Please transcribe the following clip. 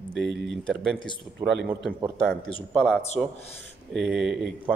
Degli interventi strutturali molto importanti sul palazzo e